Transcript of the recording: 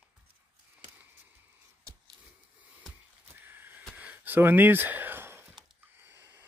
So in these